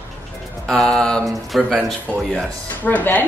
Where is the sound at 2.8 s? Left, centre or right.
Left.